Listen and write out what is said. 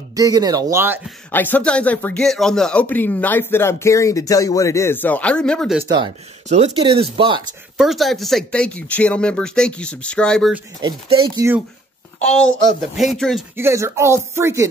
Digging it a lot. Sometimes I forget on the opening knife that I'm carrying to tell you what it is. So I remember this time. So let's get in this box. First, I have to say thank you, channel members. Thank you, subscribers. And thank you, all of the patrons. You guys are all freaking